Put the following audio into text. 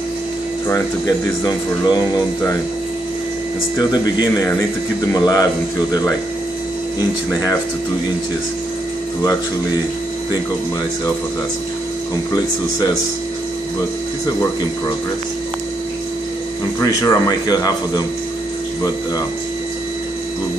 Trying to get this done for a long, long time. It's still the beginning. I need to keep them alive until they're like inch and a half to 2 inches to actually think of myself as a complete success. But it's a work in progress. I'm pretty sure I might kill half of them, but